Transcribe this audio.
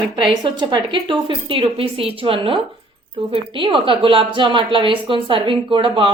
Price వచ్చేపటికి 250 rupees each one, 250. ఒక గులాబ్ జామ్ అట్లా వేసుకొని సర్వింగ్ కూడా.